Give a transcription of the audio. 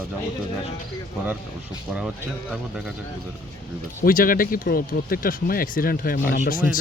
যাবতীয় যা করার সব করা হচ্ছে। তারপর দেখা যাক ওদের। ওই জায়গাটা কি প্রত্যেকটা সময় অ্যাক্সিডেন্ট হয় এমন আমরা শুনছি?